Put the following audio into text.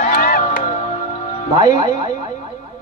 भाई।